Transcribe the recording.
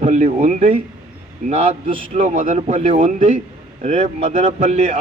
ఉంది, నా దృష్టిలో మదనపల్లి ఉంది. రేపు మదనపల్లి.